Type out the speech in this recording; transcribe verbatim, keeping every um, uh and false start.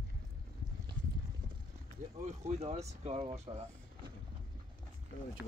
یه اوی خوی داره سکار باش فقط.